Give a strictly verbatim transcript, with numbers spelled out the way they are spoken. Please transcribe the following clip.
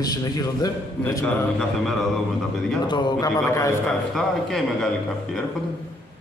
Συνεχίζονται. Ναι, κάνουμε κάθε μέρα εδώ με τα παιδιά. Με το κάπα δεκαεπτά. Και οι μεγάλοι κάποιοι έρχονται.